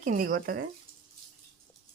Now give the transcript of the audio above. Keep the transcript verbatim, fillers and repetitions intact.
కిందికి పోతుంది.